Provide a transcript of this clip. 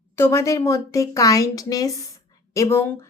তোমাদের মধ্যে কাইন্ডনেস এবং